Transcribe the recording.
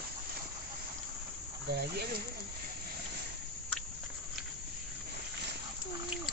Dah, iya lu.